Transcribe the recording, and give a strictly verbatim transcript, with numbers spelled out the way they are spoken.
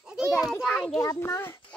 उधर दिखाएंगे अपना।